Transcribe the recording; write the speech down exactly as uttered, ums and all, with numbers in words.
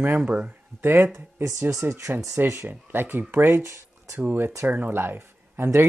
Remember, death is just a transition, like a bridge to eternal life. And there